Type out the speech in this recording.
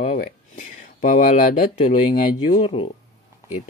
Awewe. Pawaladat tuluy ngajuru. Itu.